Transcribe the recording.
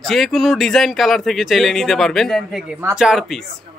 যে কোনো design colour থেকে চাইলে নিতে পারবেন। ডিজাইন থেকে মাত্র 4 পিস।